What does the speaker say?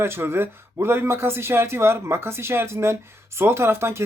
Açıldı. Burada bir makas işareti var. Makas işaretinden sol taraftan.